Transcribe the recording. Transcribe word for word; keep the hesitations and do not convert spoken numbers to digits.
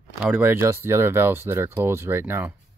How do I adjust the other valves that are closed right now?